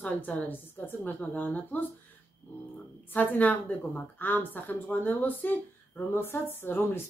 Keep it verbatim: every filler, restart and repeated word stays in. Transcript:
ცოცხალიც არ არის ის კაცი, ღმერთმა გაანათლოს. საწინააღმდეგო მაქვს ამ სახელმძღვანელოსი, რომელსაც რომლის.